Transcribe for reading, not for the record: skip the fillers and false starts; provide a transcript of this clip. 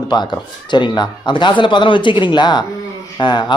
பார்க்குறோம். சரிங்களா? அந்த காசில் பத்திரம் வச்சுக்கிறீங்களா? ஆ.